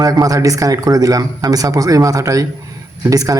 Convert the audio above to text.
এক মাথা ডিসকানেক্ট করে দিলাম। আমি সাপোজ এই মাথাটাই ডিসকানেক্ট।